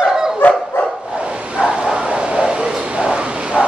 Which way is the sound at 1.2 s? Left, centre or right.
Right.